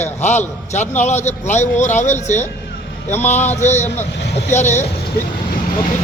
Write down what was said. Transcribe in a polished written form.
હાલ ચારનાળા જે ફ્લાયઓવર આવેલ છે, એમાં જે એમ અત્યારે.